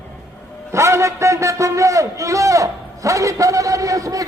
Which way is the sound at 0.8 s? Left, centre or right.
Right.